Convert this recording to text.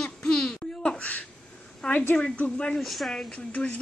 I didn't do anything.